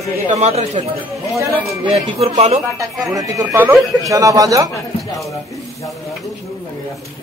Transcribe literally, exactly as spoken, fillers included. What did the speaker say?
ये टमाटर चटनी, ये टिकुर पालो, गुड़ टिकुर पालो, चना भाजा।